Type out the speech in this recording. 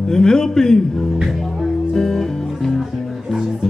I'm helping.